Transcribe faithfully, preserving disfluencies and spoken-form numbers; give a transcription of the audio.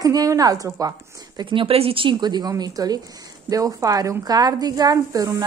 Ne hai un altro qua, perché ne ho presi cinque di gomitoli. Devo fare un cardigan per una.